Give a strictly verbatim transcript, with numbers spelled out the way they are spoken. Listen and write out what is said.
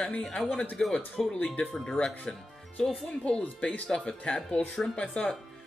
I wanted to go a totally different direction. So if Wurmple is based off a tadpole shrimp, I thought,